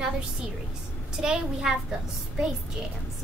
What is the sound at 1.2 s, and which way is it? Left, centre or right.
Speech, centre.